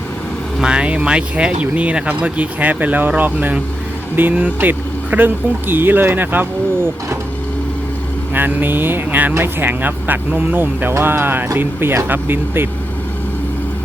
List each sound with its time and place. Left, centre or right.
0.6 s speech: centre; by 6.9 s right
8.3 s speech: right